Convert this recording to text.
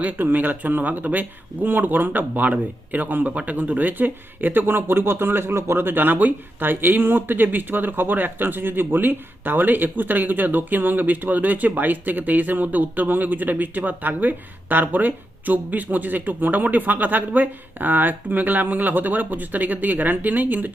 একটু মেঘলাচ্ছন্ন ভাগে, তবে গুমোট গরমটা বাড়বে, এরকম ব্যাপারটা কিন্তু রয়েছে। এতে কোনো পরিবর্তন হলে সেগুলো পরে তো জানাবোই। তাই এই মুহূর্তে যে বৃষ্টিপাতের খবর এক চান্সে যদি বলি, তাহলে 21 তারিখে কিছুটা দক্ষিণবঙ্গে বৃষ্টিপাত রয়েছে, 22 থেকে 23-এর মধ্যে উত্তরবঙ্গে কিছুটা বৃষ্টিপাত থাকবে। তারপরে 24-25 একটু মোটামুটি ফাঁকা থাকবে, একটু মেঘলা মেঘলা হতে পারে। 25 তারিখের দিকে গ্যারান্টি নেই, কিন্তু।